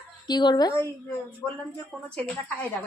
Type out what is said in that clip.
কি করবে? ওই বললাম যে কোনো ছেলেরা খায় দেখো।